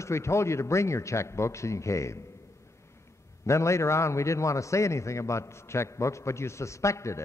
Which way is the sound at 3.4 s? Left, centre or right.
Left.